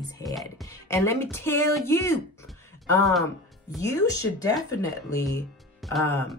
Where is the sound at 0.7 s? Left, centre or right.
Centre.